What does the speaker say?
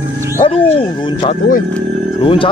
Aduh, loncat euy. Loncat.